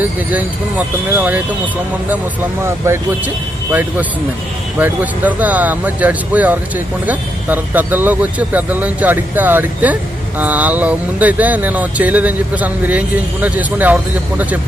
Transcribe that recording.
విజయించుకుని మొత్తం మీద అలాగైతే ముసలమ్మ ఉందా, ముసలమ్మ బయటకు వస్తుంది. బయటకు వచ్చిన తర్వాత ఆ అమ్మాయి జడిసిపోయి ఎవరికి చేయకుండా తర్వాత పెద్దల్లోకి వచ్చి పెద్దల్లో నుంచి అడిగితే వాళ్ళ ముందైతే నేను చేయలేదని చెప్పేసి మీరు ఏం చేయించుకుంటా చేసుకోండి, ఎవరితో చెప్పుకుంటా.